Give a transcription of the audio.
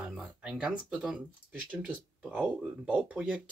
Mal ein ganz bestimmtes Bauprojekt.